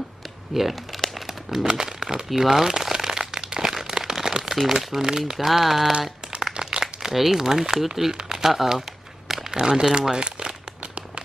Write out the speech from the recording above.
Here, let me help you out. Let's see which one we got. Ready? 1, 2, 3. Uh-oh. That one didn't work.